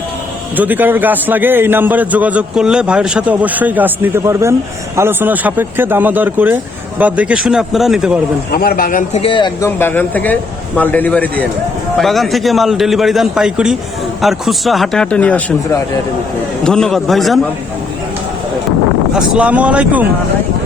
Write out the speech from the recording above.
যদি কারোর গাছ লাগে এই নাম্বারে যোগাযোগ করলে ভাইয়ের সাথে অবশ্যই গাছ নিতে পারবেন। আলোচনা সাপেক্ষে দামাদার করে বা দেখে শুনে আপনারা নিতে পারবেন। আমার বাগান থেকে, একদম বাগান থেকে মাল ডেলিভারি দিয়ে আমি। বাগান থেকে মাল ডেলিভারি দেন পাইকারি, আর খুচরা হাটে হাটে নিয়ে আসেন। খুচরা হাটে হাটে বিক্রি করি। ধন্যবাদ ভাইজান। আসসালামু আলাইকুম।